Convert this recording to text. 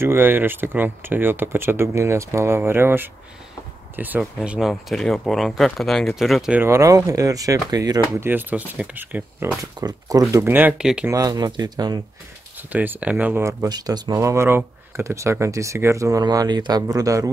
Džiūvę ir iš tikrųjų čia jau tą pačią dugninę smalą variau aš. Tiesiog, nežinau, turėjau po ranka, kadangi turiu, tai ir varau. Ir šiaip, kai yra rūdies tos, tai kažkaip, žodžiu, kur dugne, kiek įmanoma, tai ten su tais emelu arba šitą smalą varau, kad, taip sakant, įsigertų normaliai į tą brudą.